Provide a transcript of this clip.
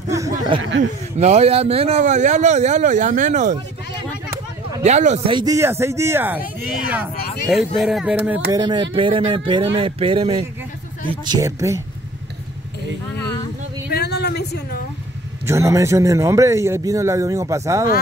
No, ya menos, va, diablo, diablo, ya menos. Diablo, 6 días, 6 días. Ey, espéreme, espéreme, espéreme, espéreme, espéreme, espéreme. ¿Y Chepe? Pero no lo mencionó. Yo no mencioné nombre y él vino el domingo pasado.